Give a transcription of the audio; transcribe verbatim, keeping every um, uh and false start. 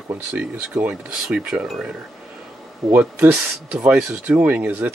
Frequency is going to the sweep generator. What this device is doing is it's